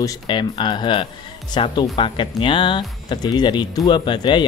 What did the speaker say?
mAh. Satu paketnya terdiri dari dua baterai.